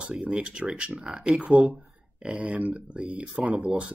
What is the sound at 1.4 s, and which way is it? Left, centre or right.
Speech, right.